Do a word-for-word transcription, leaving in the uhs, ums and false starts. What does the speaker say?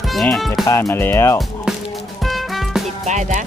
นี่ได้ป้ายมาแล้ว ติดป้ายนะ